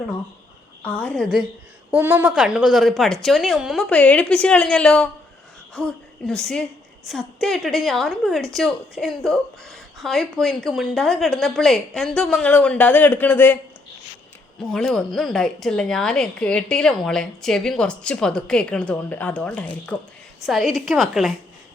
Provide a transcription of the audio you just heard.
ആണോ? ആരത്? ഉമ്മമ്മ കണ്ണുകൾ തുറന്ന്, പഠിച്ചോനെ ഉമ്മമ്മ പേടിപ്പിച്ച് കളഞ്ഞല്ലോ. ഓ നുസിയെ, സത്യമായിട്ടിടെ ഞാനും പേടിച്ചു. എന്തോ ആയിപ്പോയി എനിക്ക് മിണ്ടാതെ കിടന്നപ്പോഴേ. എന്തോ ഉമ്മങ്ങൾ മിണ്ടാതെ കിടക്കണത്? മോളെ ഒന്നും ഉണ്ടായിട്ടില്ല, ഞാൻ കേട്ടില്ല മോളെ, ചെവിയും കുറച്ച് പതുക്കെ കേൾക്കണതുകൊണ്ട് അതുകൊണ്ടായിരിക്കും. ഇരിക്കും മക്കളെ.